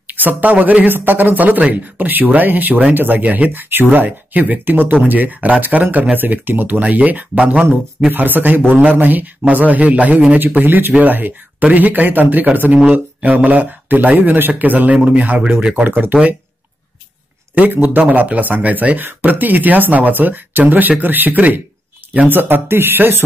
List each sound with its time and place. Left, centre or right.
0.0 s a man's voice: right
8.1 s a man's voice: right
15.7 s a man's voice: right
17.6 s a man's voice: right